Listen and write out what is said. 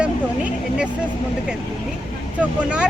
NSS ముందుకెళ్తుంది. So Konark.